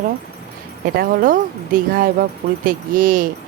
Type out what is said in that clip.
এটা হলো দীঘায় বা পুরীতে গিয়ে।